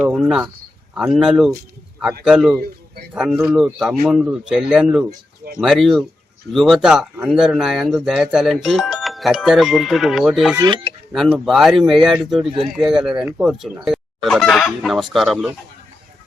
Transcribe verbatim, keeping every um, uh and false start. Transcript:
ఉన్న అన్నలు, అక్కలు, తండ్రులు, తమ్ముళ్ళు, చెల్లెళ్ళు మరియు యువత అందరూ నా యందు దయతలంచి కత్తెర గుర్తుకు ఓటేసి నన్ను భారీ మెజార్టీతోటి గెలిపేయగలరని కోరుచున్నాను. ప్రజలందరికీ నమస్కారములు.